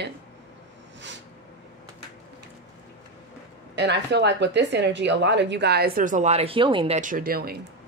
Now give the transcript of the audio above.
And I feel like with this energy, a lot of you guys, there's a lot of healing that you're doing.